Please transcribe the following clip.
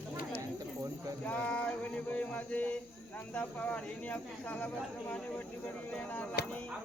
नंतर फोन कर. जय वनीबाई माझे नंदा पवार यांनी आपली सालाबादप्रमाणे वटी भरलेली आहे नारळानी.